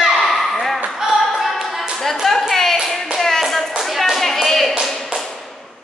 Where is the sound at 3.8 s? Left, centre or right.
Centre.